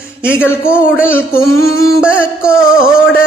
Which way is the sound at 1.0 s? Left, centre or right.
Centre.